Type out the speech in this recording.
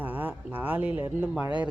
நாளையிலேருந்து மழை.